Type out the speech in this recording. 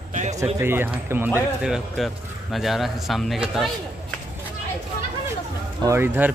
देख सकते हैं यहाँ के मंदिर की तरफ का नज़ारा है सामने की तरफ। और इधर।